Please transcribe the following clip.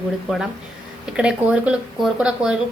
గుడి కూడా. ఇక్కడ కోరుకున్న కోరికలు.